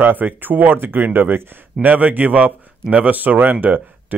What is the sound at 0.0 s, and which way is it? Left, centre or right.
Speech, right.